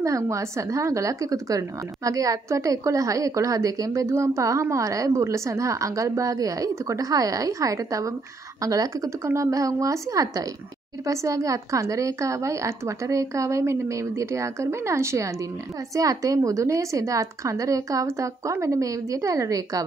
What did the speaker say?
මැහුම් වාසි සඳහා අඟලක් එකතු කරනවා. මගේ අත්වට 11යි 11 දෙකෙන් බෙදුවම 5.5යි, බුරුල සඳහා අඟල් භාගයයි. එතකොට 6යි. 6ට තව අඟලක් එකතු කරනවා මැහුම් වාසි 7යි. ඊට පස්සේ ඔයාගේ අත් කඳ රේඛාවයි අත් වට රේඛාවයි මෙන්න මේ විදිහට යා කරමින් අංශය අඳින්න. ඊට පස්සේ අතේ මුදුනේ සිට අත් කඳ රේඛාව දක්වා මෙන්න මේ විදිහට ඇල රේඛාව.